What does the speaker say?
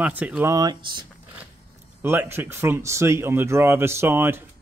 Automatic lights, electric front seat on the driver's side.